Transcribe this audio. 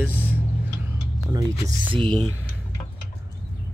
I don't know you can see.